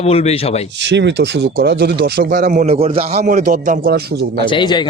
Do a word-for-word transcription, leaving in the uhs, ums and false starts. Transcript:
বলবেই সবাই। সীমিত সুযোগ করা, যদি দর্শক ভাইরা মনে করে যে আহামরি দরদাম করার সুযোগ নাই। আচ্ছা, এই জায়গা।